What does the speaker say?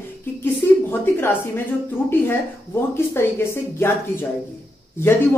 कि किसी भौतिक राशि में जो त्रुटि है वह किस तरीके से ज्ञात की जाएगी। यदि वो